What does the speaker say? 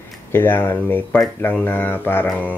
Kailangan may part lang na parang